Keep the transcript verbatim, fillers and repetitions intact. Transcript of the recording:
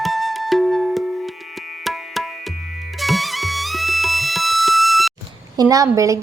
ಇನ್ನು ಬೆಳಗ್ಗೆ.